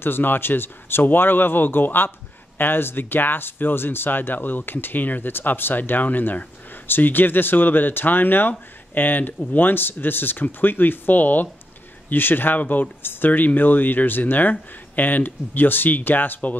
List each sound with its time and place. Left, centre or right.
0.0 s speech: left